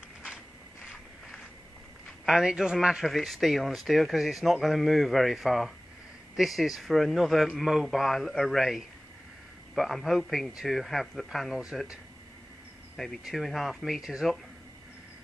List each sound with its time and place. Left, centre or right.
2.0 s a man's voice: centre
12.9 s speech: centre